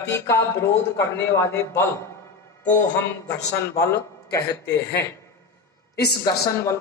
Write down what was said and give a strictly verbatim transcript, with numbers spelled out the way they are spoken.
गति का विरोध करने वाले बल को हम घर्षण बल कहते हैं। इस घर्षण बल।